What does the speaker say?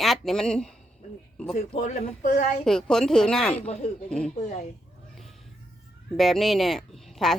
อัดนี่มัน ถืกฝนแล้วมันเปื่อย ถืกฝนถืกน้ำ บ่ถืกก็ยังเปื่อย แบบนี้เนี่ย ถ้า